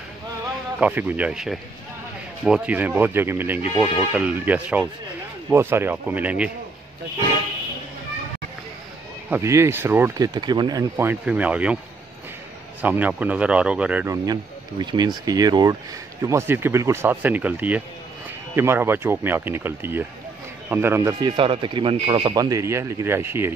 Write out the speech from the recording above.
काफ़ी गुंजाइश है, बहुत चीज़ें, बहुत जगह मिलेंगी, बहुत hotel, guest house बहुत सारे आपको मिलेंगे। अब ये इस रोड के तकरीबन एंड पॉइंट पे मैं आ गया हूँ। सामने आपको नज़र आ रहा होगा रेड ओनियन, तो which means कि ये रोड जो मस्जिद के बिल्कुल साथ से निकलती है, ये मरहबा चौक में आके निकलती है। अंदर अंदर से ये सारा तकरीबन थोड़ा सा बंद एरिया है, लेकिन रिहायशी एरिया।